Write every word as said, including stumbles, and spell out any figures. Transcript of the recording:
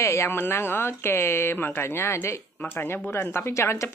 Yang menang oke. Makanya adek makannya buruan. Tapi jangan cepet.